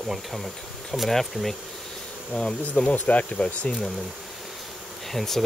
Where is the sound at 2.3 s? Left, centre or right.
Centre.